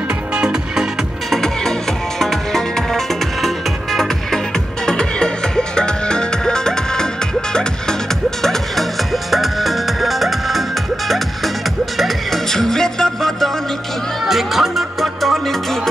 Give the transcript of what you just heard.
छुए त बदन की देखो न कटन की।